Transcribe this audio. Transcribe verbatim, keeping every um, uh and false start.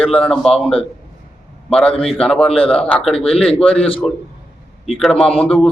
పేర్లు అనడం బాగుండదు. మరి అది మీకు కనపడలేదా? అక్కడికి వెళ్ళి ఎంక్వైరీ చేసుకోండి. ఇక్కడ మా ముందు.